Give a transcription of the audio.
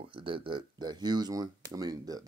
That huge one. I mean,